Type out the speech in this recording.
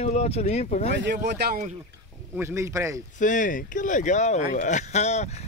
O lote limpo, né? Mas eu vou dar uns milho pra ele. Sim, que legal.